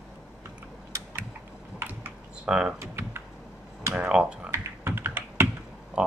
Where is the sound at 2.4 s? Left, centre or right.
Centre.